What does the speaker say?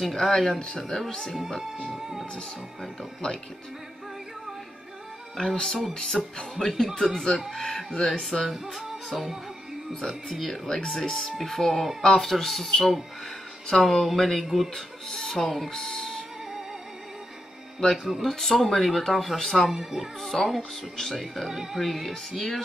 I understand everything, but this song, I don't like it. I was so disappointed that they sent song that year like this before, after so many good songs. Like, not so many, but after some good songs which they had in previous years.